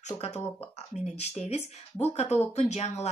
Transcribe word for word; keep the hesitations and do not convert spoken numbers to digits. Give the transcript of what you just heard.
Ушул каталог менен иштейбиз. Бул каталогдун.